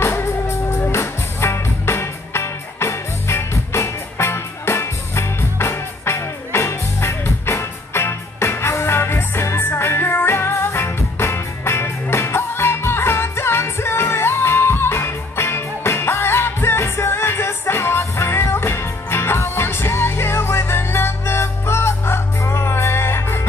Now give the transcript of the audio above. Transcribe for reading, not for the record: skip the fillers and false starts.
I love you since I knew ya. I let my heart down to ya. I have to tell you just how I feel. I won't share you with another boy.